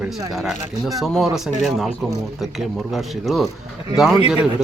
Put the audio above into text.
ಬೆಳೆಸಿದ್ದಾರೆ. ಇನ್ನು ಸೋಮವಾರ ಸಂಜೆ 4:30ಕ್ಕೆ ಮುರುಘಾ ಶ್ರೀಗಳು ದಾವಣಗೆರೆ.